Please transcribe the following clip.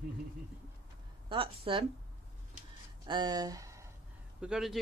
That's them. We're going to do.